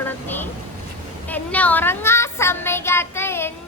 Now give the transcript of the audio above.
ഉണർത്തി. എന്നെ ഉറങ്ങാൻ സമ്മതിക്കാത്ത.